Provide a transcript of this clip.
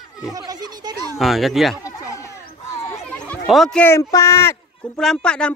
Sampai sini tadi. Ha, gantilah. Okey, 4. Kumpulan 4 dan